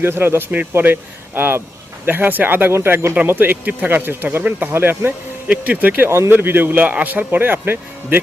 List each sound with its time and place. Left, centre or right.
0.0 s speech: right
5.5 s speech: right
6.1 s speech: right